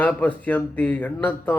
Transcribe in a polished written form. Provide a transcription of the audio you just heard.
பசியந்தி எண்ணத்தான்.